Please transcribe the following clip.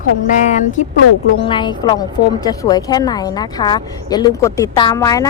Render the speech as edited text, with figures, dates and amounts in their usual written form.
ของแนนที่ปลูกลงในกล่องโฟมจะสวยแค่ไหนนะคะ อย่าลืมกดติดตามไว้นะ